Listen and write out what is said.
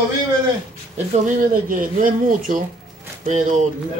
Víveres, estos víveres que no es mucho, pero...